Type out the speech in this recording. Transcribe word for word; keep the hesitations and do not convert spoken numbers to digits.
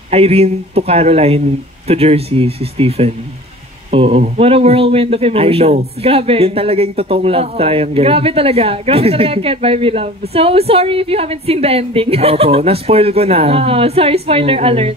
Irene to Caroline to Jersey, si Stephen. Oo. What a whirlwind of emotions. I know. Grabe. Yun talaga yung totoong love Oo. triangle. Grabe talaga. Grabe talaga Can't Buy Me Love. So, sorry if you haven't seen the ending. Opo, na-spoil ko na. Oo, sorry, spoiler Oo. alert.